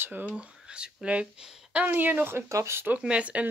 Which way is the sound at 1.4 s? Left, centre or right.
Centre.